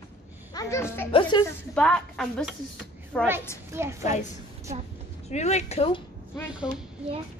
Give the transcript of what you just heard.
I'm just This is back and this is front. Right. Yeah, guys. It's really cool. Really cool. Yeah.